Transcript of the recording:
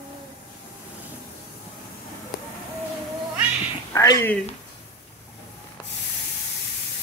Ay.